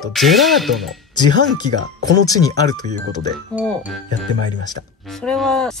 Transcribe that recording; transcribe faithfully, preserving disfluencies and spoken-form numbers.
ジェラートの自販機がこの地にあるということでやってまいりました。それは。